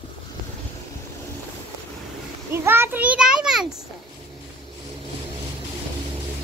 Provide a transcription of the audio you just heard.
We got 3 diamonds.